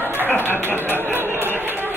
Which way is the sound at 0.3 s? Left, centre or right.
Left.